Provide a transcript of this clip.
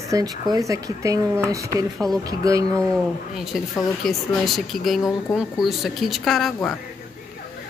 Bastante coisa. Aqui tem um lanche que ele falou que ganhou. Gente, ele falou que esse lanche aqui ganhou um concurso aqui de Caraguá.